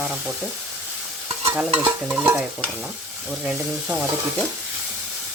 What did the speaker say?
காரம் போட்டு கலந்து வச்சுக்க நெல்லிக்காயை போட்டுடலாம். ஒரு 2 நிமிஷம் வதக்கிட்டு.